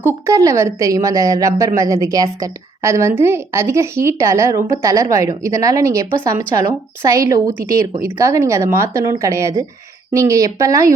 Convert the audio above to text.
குக்கரில் வருது தெரியுமா, அந்த ரப்பர் மாதிரி அந்த கேஸ்கட், அது வந்து அதிக ஹீட்டால் ரொம்ப தளர்வாயிடும். இதனால் நீங்கள் எப்போ சமைச்சாலும் சைடில் ஊற்றிட்டே இருக்கும். இதுக்காக நீங்கள் அதை மாற்றணும்னு கிடையாது. நீங்கள் எப்போல்லாம்